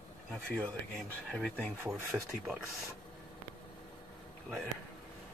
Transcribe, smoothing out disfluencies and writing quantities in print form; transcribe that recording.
And a few other games. Everything for 50 bucks. Later.